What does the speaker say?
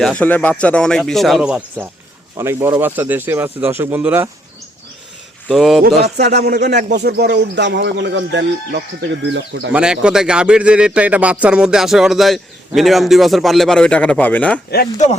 আসলে বাচ্চাটা অনেক বিশাল বড় বাচ্চা, অনেক বড় বাচ্চা, দেখতে পাচ্ছি দর্শক বন্ধুরা। তো ও বাচ্চাটা মনে করেন এক বছর পরে ওর দাম হবে মনে করেন 1.5 লক্ষ থেকে 2 লক্ষ টাকা। মানে এক কথায় গাভীর যে রেটটা, এটা বাচ্চার মধ্যে আশা করা যায় মিনিমাম 2 বছর পারলে পারে ওই টাকাটা পাবে না। একদম।